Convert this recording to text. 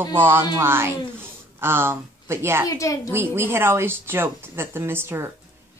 Long line. But yeah, we had always joked that the Mr.